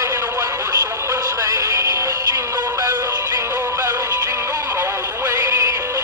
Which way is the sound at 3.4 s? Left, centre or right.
Right.